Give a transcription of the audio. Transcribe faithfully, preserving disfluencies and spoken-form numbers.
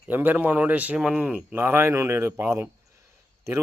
எம்பெருமானுடைய ஸ்ரீமன் நாராயணனுடைய பாதம். திரு.